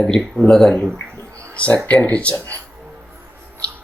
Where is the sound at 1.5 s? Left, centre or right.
Left.